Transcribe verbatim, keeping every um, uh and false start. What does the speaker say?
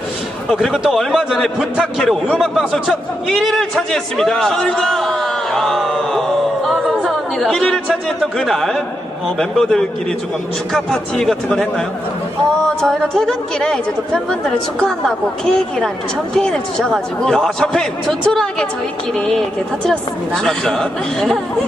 어, 그리고 또 얼마 전에 부탁해로 음악방송 첫 일 위를 차지했습니다. 축하드립니다. 아, 감사합니다. 일 위를 차지했던 그날 어, 멤버들끼리 조금 축하 파티 같은 건 했나요? 어, 저희가 퇴근길에 이제 또 팬분들을 축하한다고 케이크랑 이렇게 샴페인을 주셔가지고 야, 샴페인! 조촐하게 저희끼리 이렇게 터뜨렸습니다. 술 한잔. 네.